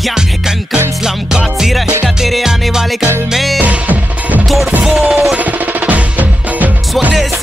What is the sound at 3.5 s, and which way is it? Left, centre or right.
Music, right.